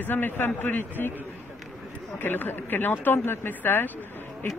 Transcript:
Hommes et femmes politiques, qu'elle entendent notre message et